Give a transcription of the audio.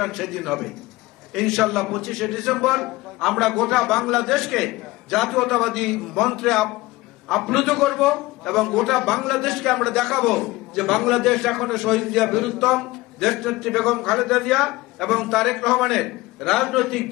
সেদিন হবে ইনশাল্লাহ। 25শে ডিসেম্বর আমরা গোটা বাংলাদেশকে জাতীয়তাবাদী মন্ত্রে আপ্লুত করব এবং গোটা বাংলাদেশকে আমরা দেখাবো যে বাংলাদেশ এখনো শহীদ জিয়া বীরউত্তম, দেশনেত্রী বেগম খালেদা জিয়া এবং তারেক রহমানের রাজনৈতিক।